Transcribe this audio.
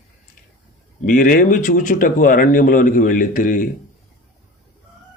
మీరేమి చూచుటకు అరణ్యములోనికి వెళ్ళితిరి?